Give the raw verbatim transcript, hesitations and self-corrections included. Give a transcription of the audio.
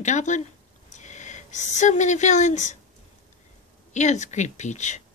Goblin. So many villains. Yeah, it's great, Peach.